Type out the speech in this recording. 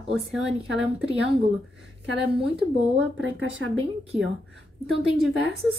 Oceânica, ela é um triângulo, que ela é muito boa pra encaixar bem aqui, ó. Então, tem diversos